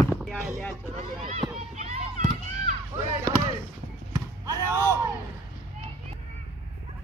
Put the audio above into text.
ले आए।